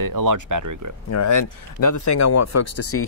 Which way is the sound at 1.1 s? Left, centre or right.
Left.